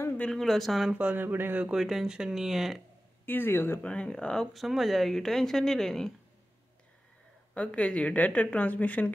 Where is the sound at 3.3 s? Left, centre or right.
Left.